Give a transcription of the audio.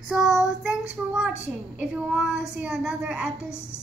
So thanks for watching. If you want to see another episode.